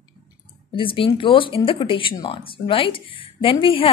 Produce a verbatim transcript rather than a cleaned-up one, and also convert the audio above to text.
It is being closed in the quotation marks, right? Then we have